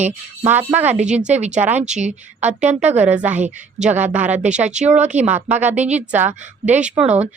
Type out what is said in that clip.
महात्मा गांधीजींचे विचारांची अत्यंत गरज आहे. जगात भारत देशाची ओळख ही महात्मा गांधीजींचा देश म्हणून.